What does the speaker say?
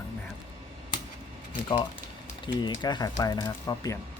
นะครับ นี่ก็ ที่แก้ไขไปนะครับ ก็เปลี่ยน